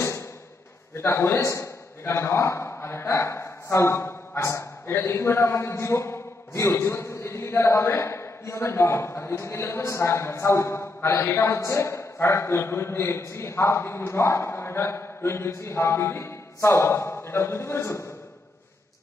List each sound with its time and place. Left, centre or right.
0.9 s a man's voice: left